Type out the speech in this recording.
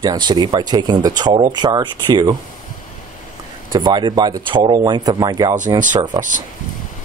Density by taking the total charge Q divided by the total length of my Gaussian surface.